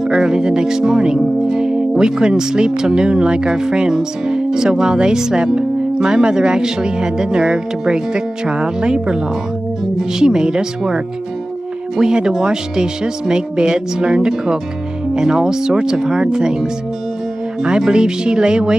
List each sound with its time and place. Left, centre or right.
0.2 s speech: centre
12.0 s speech: centre
17.6 s speech: right